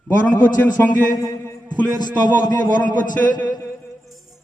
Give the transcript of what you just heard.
বরণ করছেন, সঙ্গে ফুলের স্তবক দিয়ে বরণ করছে।